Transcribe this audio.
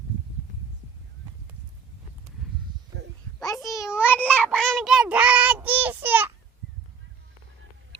પછી ઓટલા પાણ કે ધરાતી છે.